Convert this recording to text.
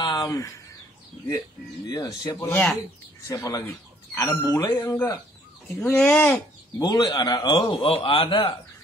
Ya, siapa lagi? Siapa lagi? Ada bule enggak? Bule. Bule ada. Oh, ada.